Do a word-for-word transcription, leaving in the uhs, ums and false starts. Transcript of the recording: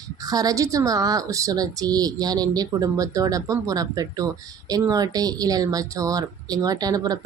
ഖറജ്തു മഅ ഉസ്റതി, ഞാൻ എന്റെ കുടുംബത്തോടൊപ്പം പുറപ്പെട്ടു. എങ്ങോട്ട്? ഇലൽ മത്വാർ. എങ്ങോട്ടാണ് പുറപ്പെട്ടത്?